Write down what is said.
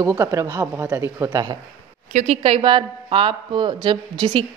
लोगों का प्रभाव बहुत अधिक होता है, क्योंकि कई बार आप जब जिसी।